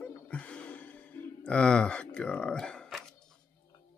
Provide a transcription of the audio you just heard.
Oh, God.